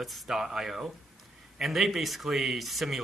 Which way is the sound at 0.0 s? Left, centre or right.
Centre.